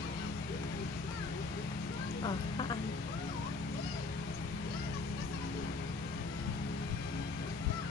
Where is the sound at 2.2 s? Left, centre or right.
Centre.